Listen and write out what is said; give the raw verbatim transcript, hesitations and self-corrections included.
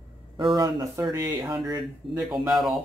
They're running a thirty-eight hundred nickel metal.